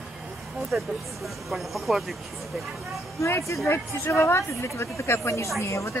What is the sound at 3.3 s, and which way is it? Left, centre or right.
A woman's voice, left.